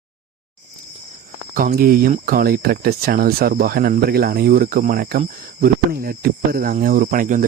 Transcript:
காங்கேயம் காலை tractors channel சார்பாக நண்பர்கள் அனைவருக்கும் வணக்கம். விற்பனையில் டிப்பர் தாங்க விற்பனைக்கு வந்து.